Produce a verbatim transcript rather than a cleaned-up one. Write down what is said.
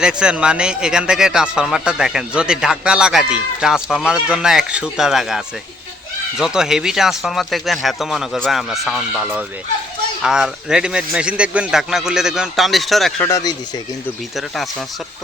দেখছেন, মানে এখান থেকে ট্রান্সফরমারটা দেখেন, যদি ঢাকনা লাগা দিই ট্রান্সফরমারের জন্য এক সুতা জায়গা আছে। যত হেভি ট্রান্সফরমার দেখবেন হ্যাঁ তো মনে করবেন আমরা সাউন্ড ভালো হবে। আর রেডিমেড মেশিন দেখবেন ঢাকনা খুললে দেখবেন ট্রানজিস্টর একশোটা দিয়ে দিছে, কিন্তু ভিতরে ট্রান্সফরমার ছোট্ট।